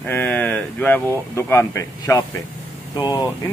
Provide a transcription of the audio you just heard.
जो है वो दुकान पे, शॉप पे। तो।